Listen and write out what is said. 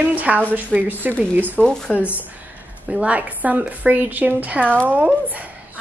Gym towels, which will be super useful because we like some free gym towels.